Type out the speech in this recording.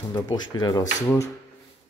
Bunda boş bir ərazisi var.